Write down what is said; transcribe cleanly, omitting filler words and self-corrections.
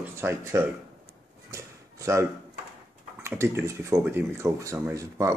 To take two. So I did do this before but didn't record for some reason. Right,